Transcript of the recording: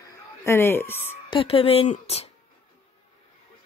And it's peppermint.